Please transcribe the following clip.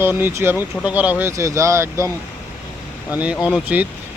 নিচু এবং ছোট করা হয়েছে, যা একদম মানে অনুচিত।